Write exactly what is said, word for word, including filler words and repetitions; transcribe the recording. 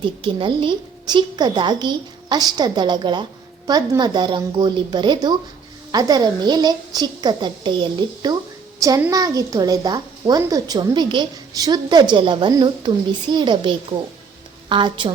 ದಿಕ್ಕಿನಲ್ಲಿ ಚಿಕ್ಕದಾಗಿ ಅಷ್ಟದಳಗಳ ಪದ್ಮದ ರಂಗೋಲಿ ಬರೆದು ಅದರ ಮೇಲೆ ಚಿಕ್ಕ ತಟ್ಟೆಯಲ್ಲಿಟ್ಟು ಚೆನ್ನಾಗಿ ತೊಳೆದ ಒಂದು ಚೊಂಬಿಗೆ ಶುದ್ಧ ಜಲವನ್ನು ತುಂಬಿಸಿ ಇಡಬೇಕು. ಆ.